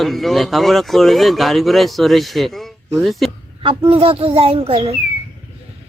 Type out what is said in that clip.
লেখাপড়া করে যে গাড়ি ঘোড়ায় চড়ে সে, বুঝেছিস? আপনি যত যাইন করেন।